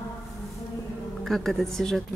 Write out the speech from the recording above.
Как этот сюжет?